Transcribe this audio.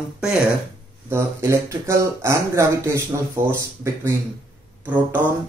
Compare the electrical and gravitational force between proton